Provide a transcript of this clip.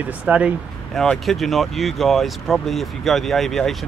The study. And I kid you not, you guys, probably if you go the aviation